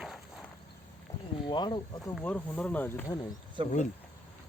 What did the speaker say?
वाढ आता वर होणार ना अजित, है नाही? होईल.